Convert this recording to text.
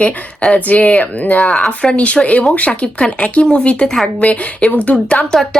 যে আফরান নিশো এবং শাকিব খান একই মুভিতে থাকবে এবং দুর্দান্ত একটা।